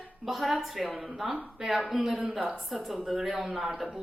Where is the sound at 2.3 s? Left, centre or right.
Right.